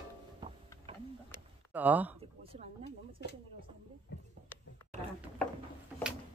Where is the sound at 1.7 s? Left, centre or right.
Centre.